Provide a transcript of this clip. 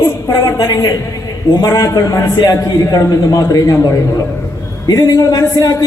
പ്രവർത്തനങ്ങൾ ഉമറാക്കൾ മനസ്സിലാക്കിയിരിക്കണമെന്ന് മാത്രമേ ഞാൻ പറയുന്നുള്ളൂ. ഇത് നിങ്ങൾ മനസ്സിലാക്കി.